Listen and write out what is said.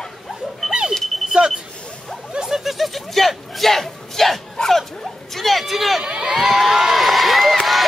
Oui. Saute. Saute, saute, saute. Viens, viens, viens. Saute. Tunnel, tunnel.